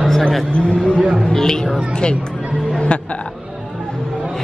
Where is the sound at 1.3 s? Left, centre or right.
Left.